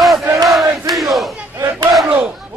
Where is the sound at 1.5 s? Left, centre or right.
Right.